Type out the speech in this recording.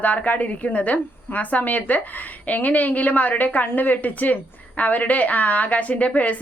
Aadhaar card ഇരിക്കുന്നത്. ആ സമയത്ത് എങ്ങനെയെങ്കിലും അവരുടെ കണ്ണ് വെട്ടിച്ച് അവരുടെ ആകാശിന്റെ പേഴ്സ്.